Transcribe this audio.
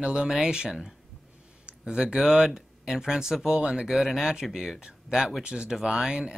Illumination, the good in principle and the good in attribute, that which is divine.